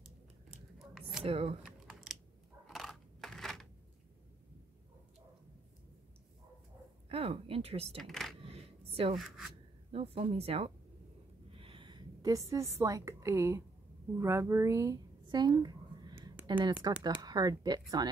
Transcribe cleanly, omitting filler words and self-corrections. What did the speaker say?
So, oh, interesting. So, little foamies out. This is like a rubbery thing, and then it's got the hard bits on it.